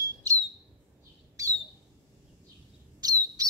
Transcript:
(no speech)